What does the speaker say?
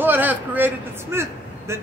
Lord hath created the smith that